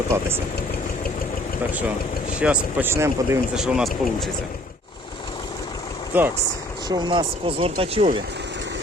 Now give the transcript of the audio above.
Кататися. Так що зараз почнемо, подивимося, що у нас вийде. Так, що в нас по згортачові?